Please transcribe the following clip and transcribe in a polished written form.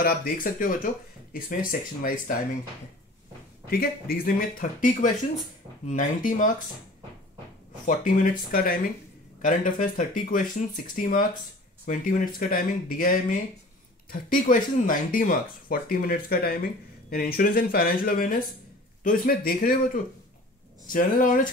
और आप देख सकते हो बच्चों इसमें section wise timing है, ठीक है। रीजनिंग में 30 questions, 90 marks, 40 minutes का timing. Current affairs 30 question, 60 marks, 20 minutes का टाइमिंग। डीआई में 30 question, 90 marks, 40 minutes का timing. Then insurance and financial awareness, तो इसमें देख रहे हो बच्चों जनरल नॉलेज।